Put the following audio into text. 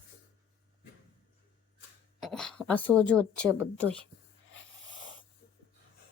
આ સોજો જ છે બધોય.